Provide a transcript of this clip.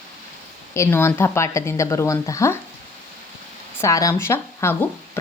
ಎನ್ನುವಂತಹ ಪಾಠದಿಂದ ಬರುವಂತಹ ಸಾರಾಂಶ ಹಾಗೂ.